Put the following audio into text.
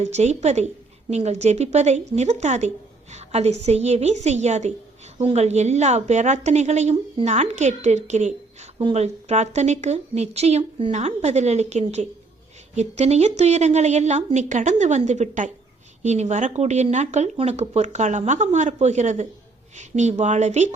ஜெயிப்பதை, நீங்கள் ஜெபிப்பதை நிறுத்தாதே, அதை செய்யவே செய்யாதே. உங்கள் எல்லா பிரார்த்தனைகளையும் நான் கேட்டிருக்கிறேன். உங்கள் பிரார்த்தனைக்கு நிச்சயம் நான் பதிலளிக்கின்றேன். எத்தனையோ துயரங்களை எல்லாம் நீ கடந்து வந்து விட்டாய். இனி வரக்கூடிய நாட்கள் உனக்கு பொற்காலமாக மாறப்போகிறது. நீ வாழவே.